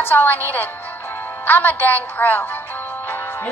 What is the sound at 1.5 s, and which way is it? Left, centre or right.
Speech, left.